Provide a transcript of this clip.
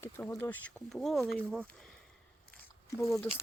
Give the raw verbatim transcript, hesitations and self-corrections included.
Того дощику було, але його було достатньо.